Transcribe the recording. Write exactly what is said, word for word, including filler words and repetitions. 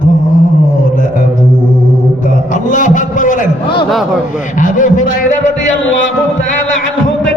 ক্বালা আবুকা। আল্লাহু আকবার বলেন। আবু হুরায়রা রাদিয়াল্লাহু তাআলা আনহু।